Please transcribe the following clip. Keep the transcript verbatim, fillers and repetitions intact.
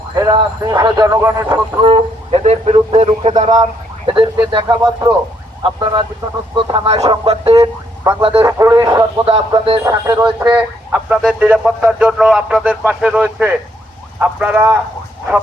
এরা দেশ ও জনগণের শত্রু, এদের বিরুদ্ধে রুখে দাঁড়ান। এদেরকে দেখা মাত্র আপনারা নিকটস্থ থানায় সংবাদ দিন। বাংলাদেশ পুলিশ সর্বদা আপনাদের সাথে রয়েছে, আপনাদের নিরাপত্তার জন্য আপনাদের পাশে রয়েছে। আপনারা।